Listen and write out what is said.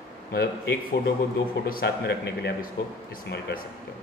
मतलब एक फ़ोटो को दो फोटो साथ में रखने के लिए आप इसको इस्तेमाल कर सकते हो।